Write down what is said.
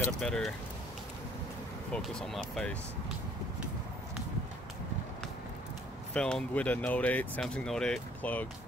Get a better focus on my face. Filmed with a Note 8, Samsung Note 8 plug.